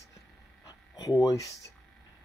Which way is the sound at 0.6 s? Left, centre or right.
Left.